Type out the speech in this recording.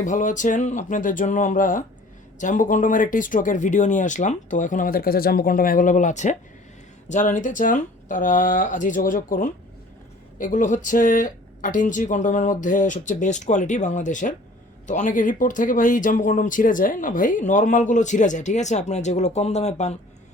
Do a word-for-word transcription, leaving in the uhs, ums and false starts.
ভালো আছেন। আপনাদের জন্য আমরা জাম্বো কন্ডোমের একটি স্টকের ভিডিও নিয়ে আসলাম। তো এখন আমাদের কাছে jumbo condom available আছে, যারা নিতে চান তারা আজই যোগাযোগ করুন। এগুলো হচ্ছে আট ইঞ্চি কন্ডোমের মধ্যে সবচেয়ে বেস্ট কোয়ালিটি বাংলাদেশের। তো অনেকের রিপোর্ট থেকে ভাই জাম্বো কন্ডোম ছিঁড়ে যায়। না ভাই, নর্মালগুলো ছিঁড়ে যায়, ঠিক আছে? আপনারা যেগুলো কম দামে পান।